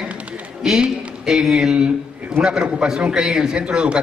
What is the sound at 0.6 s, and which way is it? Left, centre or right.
A man's voice, centre.